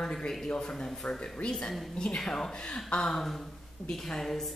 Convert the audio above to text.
A great deal from them for a good reason, you know, because